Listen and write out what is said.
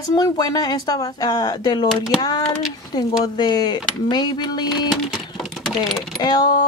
Es muy buena esta base de L'Oreal. Tengo de Maybelline, de L.